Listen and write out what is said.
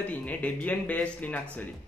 තියෙන්නේ Debian based Linux වලින්.